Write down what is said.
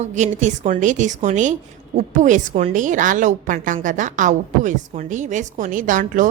గిన్నె తీసుకోండి. తీసుకొని ఉప్పు వేసుకోండి. రాళ్ళ ఉప్పు అంటాం కదా, ఆ ఉప్పు వేసుకోండి. వేసుకొని దాంట్లో